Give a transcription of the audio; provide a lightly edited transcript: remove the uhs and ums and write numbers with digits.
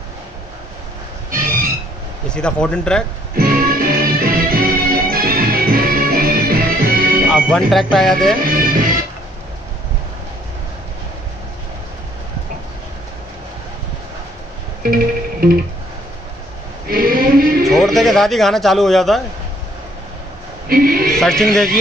ये सीधा 14 ट्रैक। अब 1 ट्रैक पे आ जाते हैं। छोड़ते के साथ ही गाना चालू हो जाता है। सर्चिंग देखिए।